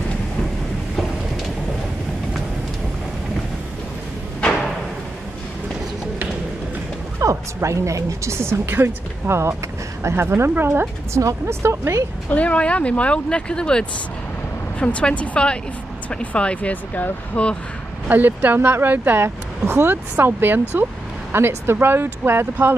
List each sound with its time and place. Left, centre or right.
7.2 s a woman's voice: right
12.3 s speech: left
18.0 s speech: right
19.2 s speech: right
19.9 s speech: right